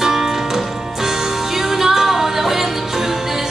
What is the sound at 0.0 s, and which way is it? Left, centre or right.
Music, centre.